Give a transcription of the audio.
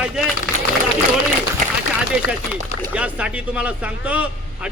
पाहिजे. होळी अशा आदेशाची यासाठी तुम्हाला सांगतो.